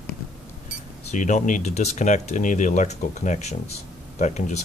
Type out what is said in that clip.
So you don't need to disconnect any of the electrical connections. That can just